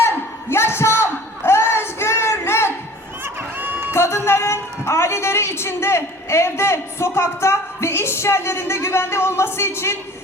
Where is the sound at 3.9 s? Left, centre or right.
Left.